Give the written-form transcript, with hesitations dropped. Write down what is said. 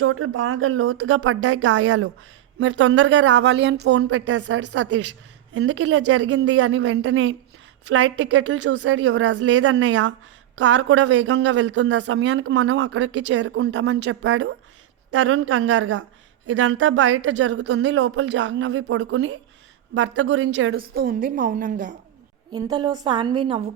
చోట్ల బాగా లోతుగా పడ్డాయి గాయాలు. మీరు తొందరగా రావాలి అని ఫోన్ పెట్టేశాడు సతీష్. ఎందుకు ఇలా జరిగింది అని వెంటనే ఫ్లైట్ టికెట్లు చూశాడు యువరాజ్. లేదన్నయ్య, కారు కూడా వేగంగా వెళ్తుంది, ఆ సమయానికి మనం అక్కడికి చేరుకుంటామని చెప్పాడు తరుణ్ కంగారుగా. ఇదంతా బయట జరుగుతుంది, లోపల జాహ్నవి పడుకుని భర్త గురించి ఏడుస్తూ ఉంది మౌనంగా. ఇంతలో శాన్వి నవ్వు.